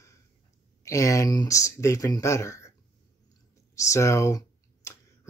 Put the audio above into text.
And they've been better. So,